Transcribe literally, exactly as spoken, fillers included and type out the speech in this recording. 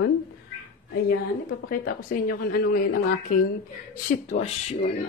Ayan, ipapakita ko sa inyo kung ano ngayon ang aking sitwasyon.